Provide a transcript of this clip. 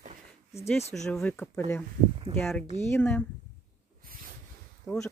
Здесь уже выкопали георгины. Тоже